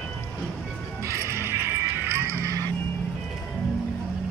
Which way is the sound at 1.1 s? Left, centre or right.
Right.